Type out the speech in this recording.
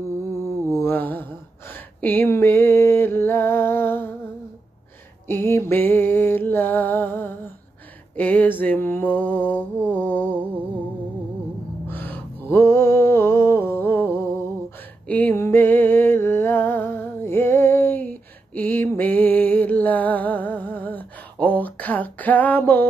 Imela, Imela, Ezemo. Oh, Imela, hey, Imela, Okakamo.